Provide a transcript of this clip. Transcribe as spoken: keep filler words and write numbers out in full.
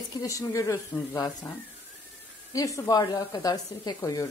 Etkileşimi görüyorsunuz zaten. Bir su bardağı kadar sirke koyuyorum.